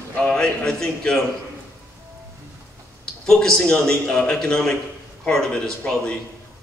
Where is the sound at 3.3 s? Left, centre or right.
Centre.